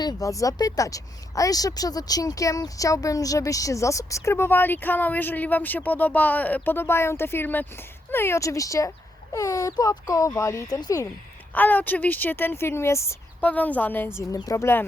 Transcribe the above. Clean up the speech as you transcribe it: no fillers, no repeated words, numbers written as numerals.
Was zapytać. A jeszcze przed odcinkiem chciałbym, żebyście zasubskrybowali kanał, jeżeli Wam się podobają te filmy. No i oczywiście połapkowali ten film. Ale oczywiście ten film jest powiązany z innym problemem.